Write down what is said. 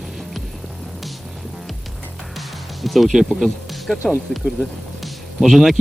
I co u Ciebie pokazał? Skaczący, kurde. Może na jakiś